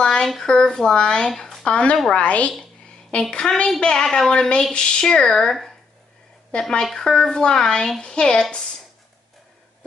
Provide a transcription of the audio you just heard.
Line, curved line on the right, and coming back I want to make sure that my curved line hits.